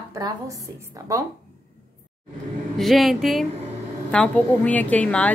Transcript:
Pra vocês, tá bom? Gente, tá um pouco ruim aqui a imagem.